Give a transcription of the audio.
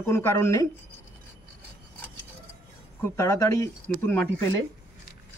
কোনো কারণ নেই, খুব তাড়াতাড়ি নতুন মাটি পেলে।